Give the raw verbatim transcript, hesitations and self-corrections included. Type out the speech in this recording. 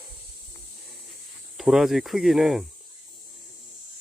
도라지 크기는